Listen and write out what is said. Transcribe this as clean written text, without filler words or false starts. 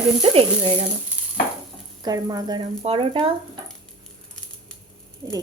কিন্তু রেডি হয়ে গেল গরমা গরম পরোটা।